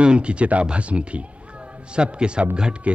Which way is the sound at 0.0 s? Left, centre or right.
Right.